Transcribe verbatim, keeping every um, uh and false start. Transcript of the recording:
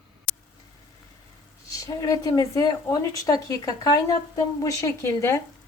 Şerbetimizi on üç dakika kaynattım. Bu şekilde.